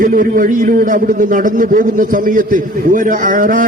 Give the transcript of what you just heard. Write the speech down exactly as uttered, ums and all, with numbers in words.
ഒരു വഴിയിലൂടെ അവിടുന്ന് നടന്നു പോകുന്ന സമയത്ത് ഒരു.